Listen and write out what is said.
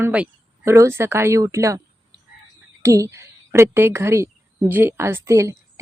बाई रोज सकाळी उठलं की प्रत्येक घरी जे असतील.